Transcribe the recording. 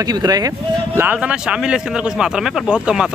की बिक रहे हैं। लाल दाना शामिल है इसके अंदर कुछ मात्रा में, पर बहुत कम मात्रा।